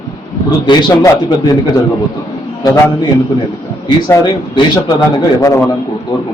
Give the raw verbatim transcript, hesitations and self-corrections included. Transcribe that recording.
ఇప్పుడు దేశంలో అతిపెద్ద ఎన్నిక జరగబోతుంది, ప్రధానిని ఎన్నుకునే ఎన్నిక. ఈసారి దేశ ప్రధానిగా ఎవరు అవ్వాలని కో- కోరుకుంటున్నారు?